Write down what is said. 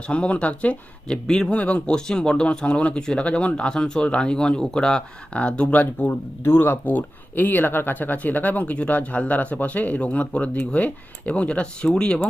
সম্ভাবনা থাকছে যে বীরভূম এবং পশ্চিম বর্ধমান সংলগ্ন কিছু এলাকা, যেমন আসানসোল, রানীগঞ্জ, উখড়া, দুবরাজপুর, দুর্গাপুর এই এলাকার কাছাকাছি এলাকা এবং কিছুটা ঝালদার আশেপাশে এই রঘুনাথপুরের দিক হয়ে, এবং যেটা সিউড়ি এবং